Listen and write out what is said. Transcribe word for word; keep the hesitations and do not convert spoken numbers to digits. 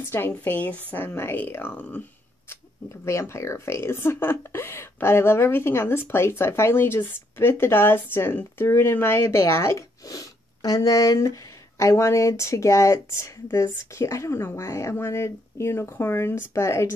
Frankenstein face and my um, vampire face. But I love everything on this plate, so I finally just bit the dust and threw it in my bag. And then I wanted to get this cute, I don't know why I wanted unicorns, but I just